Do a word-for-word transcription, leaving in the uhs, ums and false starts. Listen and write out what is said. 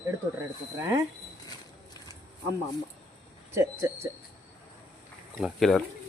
எடுத்து விட்றேன், எடுத்து விட்றேன். ஆமாம் ஆமாம், சரி சரி சரி. கீழே.